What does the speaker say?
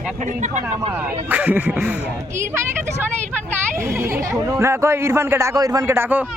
এখন ইরফান আমার। ইরফানের কাছে শোনো, ইরফান কার? না কই, ইরফানকে ডাকো, ইরফানকে ডাকো।